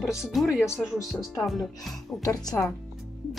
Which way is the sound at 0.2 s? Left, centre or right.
Centre.